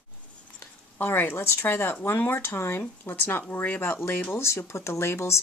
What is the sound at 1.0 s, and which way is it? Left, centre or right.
Speech, left.